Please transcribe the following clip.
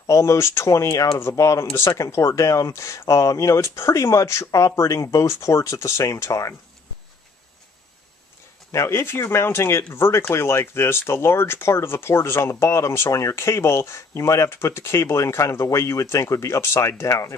Almost 20 out of the bottom, the second port down. You know, it's pretty much operating both ports at the same time. Now, if you're mounting it vertically like this, the large part of the port is on the bottom, so on your cable, you might have to put the cable in kind of the way you would think would be upside down.